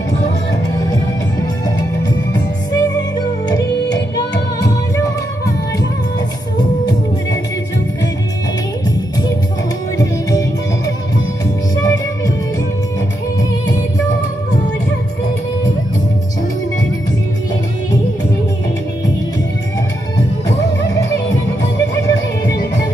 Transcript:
सिंदूरी गालों वाला सूरज जो करे ठिठोली, शर्मीले खेतों को ढक ले चूनर पीली पीली। घूंघट में रंग पनघट में रंग।